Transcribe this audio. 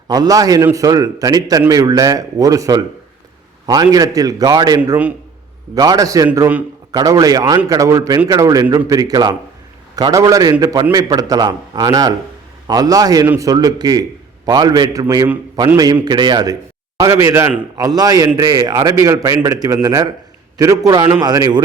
அல்லாஹ் எனும் சொல் தனித்தன்மையுள்ள ஒரு சொல். ஆங்கிலத்தில் காட் என்றும் காடஸ் என்றும் கடவுளை ஆண் கடவுள் பெண் கடவுள் என்றும் பிரிக்கலாம். கடவுளர் என்று பன்மைப்படுத்தலாம். ஆனால் அல்லாஹ் எனும் சொல்லுக்கு பால் வேற்றுமையும் பன்மையும் கிடையாது. ஆகவேதான் அல்லாஹ் என்றே அரபிகள் பயன்படுத்தி வந்தனர். திருக்குரானும் அதனை.